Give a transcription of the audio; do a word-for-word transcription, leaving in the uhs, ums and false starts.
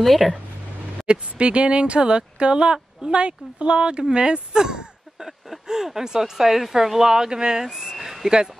Later. It's beginning to look a lot like Vlogmas. I'm so excited for Vlogmas. You guys